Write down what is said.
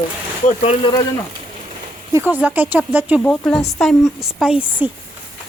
Oh, trolley लिएर eyes न। Because the ketchup that you bought last time spicy.